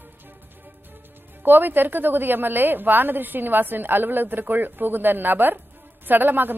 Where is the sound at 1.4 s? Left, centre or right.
Right.